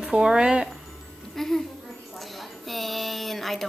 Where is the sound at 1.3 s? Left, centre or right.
Centre.